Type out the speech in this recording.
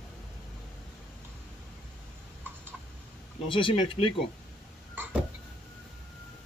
No sé si me explico.